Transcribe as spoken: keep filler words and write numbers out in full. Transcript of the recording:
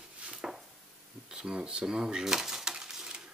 Сама, сама вже.